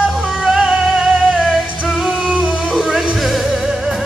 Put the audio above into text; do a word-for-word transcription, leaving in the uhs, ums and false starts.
Rags to riches.